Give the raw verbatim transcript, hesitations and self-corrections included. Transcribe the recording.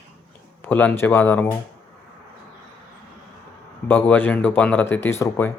फुलांचे बाजारभाव. भगवा झेंडू पंधरा ते तीस रुपये.